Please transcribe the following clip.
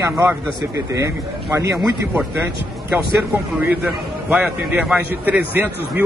9 da CPTM, uma linha muito importante que, ao ser concluída, vai atender mais de 300 mil.